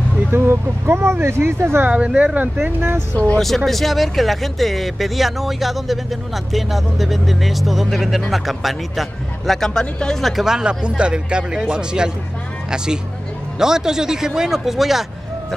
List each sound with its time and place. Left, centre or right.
0.3 s speech: right
1.9 s speech: right
2.3 s speech: right
3.3 s speech: centre
9.5 s speech: centre
10.3 s speech: centre